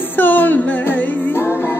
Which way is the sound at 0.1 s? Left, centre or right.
Left.